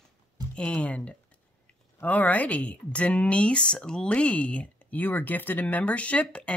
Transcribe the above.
And alrighty, Denise Lee, you were gifted a membership.